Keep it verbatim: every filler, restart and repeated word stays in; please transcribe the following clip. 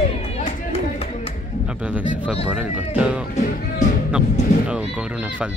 La pelota que se fue por el costado. No, cobró una falta.